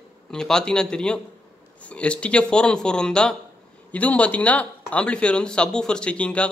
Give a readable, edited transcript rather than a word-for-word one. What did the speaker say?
நீங்கள் பார்த்தீங்கன்னா தெரியும், STK 4141 தான். இதுவும் பார்த்தீங்கன்னா ஆம்பிளிஃபையர் வந்து சப்வூஃபர் செக்கிங்காக.